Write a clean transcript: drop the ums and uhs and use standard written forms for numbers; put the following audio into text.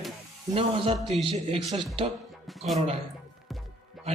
9,361 करोड आहे.